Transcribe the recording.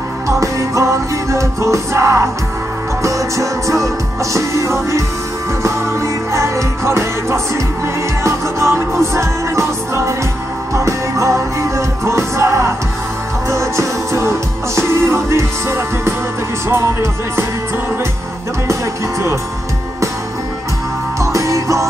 Amíg van időd hozzá, a bölcsőtől a sírodig, de valami elég, ha rejt a szív, mélyen akad, amit muszáj megosztani. Amíg van időd hozzá, a bölcsőtől a sírodig. Szeretnék tőletek is hallani az egyszerű törvényt, de mindenkitől. Amíg van.